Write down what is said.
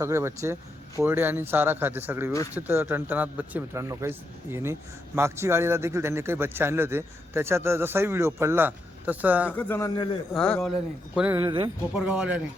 सगळे बच्चे कोरडे आणि चारा खाते सगळे व्यवस्थित टणटणात बच्चे मित्रांनो, काहीच हे नाही. मागची गाडीला देखील त्यांनी काही बच्चे आणले होते, त्याच्यात जसाही व्हिडिओ पडला तसा. एकच जणांनी नेले हा? कोपरगाववाल्याने. कोणी नेले होते? कोपरगाववाल्याने.